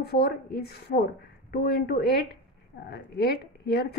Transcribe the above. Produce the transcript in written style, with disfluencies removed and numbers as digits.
4 is 4, 2 into 8, 8 here.